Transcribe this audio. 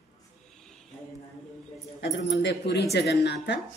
ಅದ್ರ ಮುಂದೆ ಪುರಿ ಜಗನ್ನಾಥ.